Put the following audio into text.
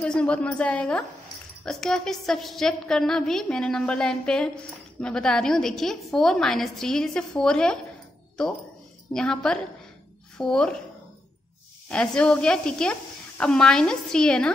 इसमें बहुत मज़ा आएगा। उसके बाद फिर सब्सट्रैक्ट करना भी मैंने नंबर लाइन पे मैं बता रही हूँ। देखिए 4 माइनस 3, जैसे 4 है तो यहाँ पर 4 ऐसे हो गया, ठीक है। अब -3 है ना।